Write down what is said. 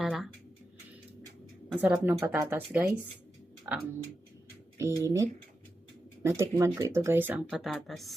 Ang sarap ng patatas, guys. Ang init. Natikman ko ito, guys, ang patatas.